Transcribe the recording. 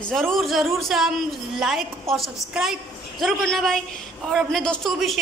ज़रूर ज़रूर से हम लाइक और सब्सक्राइब ज़रूर करना भाई, और अपने दोस्तों को भी।